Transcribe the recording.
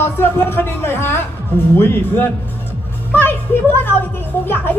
เสื้อเพื่อนคณินหน่อยฮะ หูยเพื่อน ไม่พี่เพื่อนเอาจริงๆบุมอยากให้